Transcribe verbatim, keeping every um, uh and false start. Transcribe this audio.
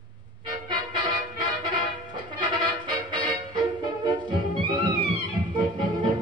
(no speech)